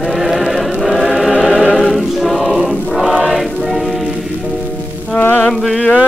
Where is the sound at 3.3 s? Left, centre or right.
Centre.